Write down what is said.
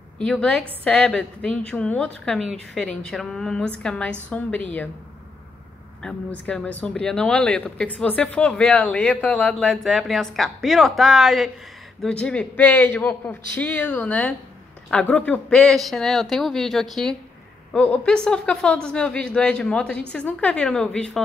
E o Black Sabbath vem de um outro caminho diferente, era uma música mais sombria. A música era mais sombria, não a letra, porque se você for ver a letra lá do Led Zeppelin, as capirotagens do Jimmy Page, o ocultismo, né? Agrupe o peixe, né? Eu tenho um vídeo aqui. O pessoal fica falando dos meus vídeos do Ed Motta. Gente, vocês nunca viram meu vídeo falando